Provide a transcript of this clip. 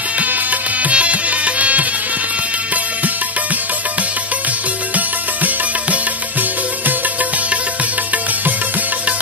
(no speech)